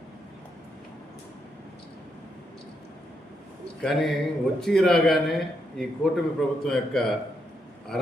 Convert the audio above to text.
కానీ వచ్చి రాగానే ఈ కూటమి ప్రభుత్వం యొక్క